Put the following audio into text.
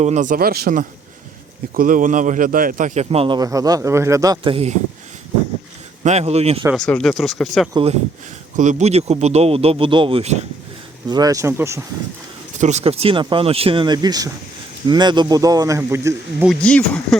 Вона завершена і коли вона виглядає так, як мала виглядати. І найголовніше, раз кажу, для Трускавця, коли будь-яку будову добудовують. Зважаючи на те, що в Трускавці, напевно, чи не найбільше недобудованих будів.